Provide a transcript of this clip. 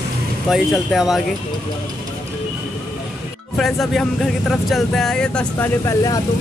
तो आइए चलते हैं अब आगे। फ्रेंड्स अभी हम घर की तरफ चलते हैं। ये दस्ताने पहले हाथों।